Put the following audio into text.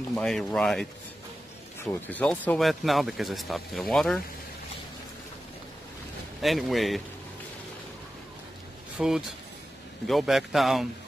My right foot is also wet now because I stopped in the water. Anyway, food, go back down.